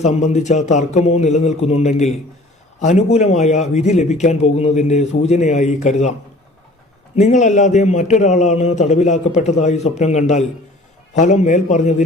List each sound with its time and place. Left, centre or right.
0.0 s a man's voice: left
7.2 s a man's voice: left